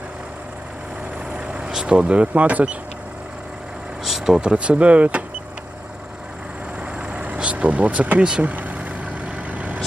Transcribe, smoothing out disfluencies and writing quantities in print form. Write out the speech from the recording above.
119, 139, 128.